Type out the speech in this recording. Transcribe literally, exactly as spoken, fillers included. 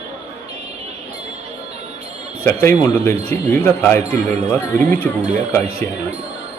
ചട്ടയും മുണ്ടും ധരിച്ച് വിവിധ പ്രായത്തിലുള്ളവർ ഒരുമിച്ച് കൂടിയ കാഴ്ചയാണ്.